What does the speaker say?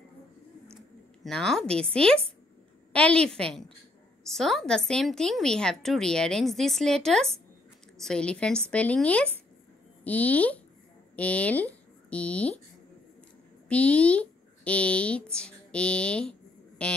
Now this is elephant. So the same thing, we have to rearrange these letters. So elephant spelling is E L E P H A.